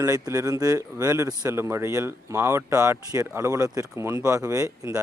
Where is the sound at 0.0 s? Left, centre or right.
Centre.